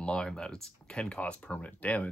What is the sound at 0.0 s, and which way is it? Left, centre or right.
Speech, centre.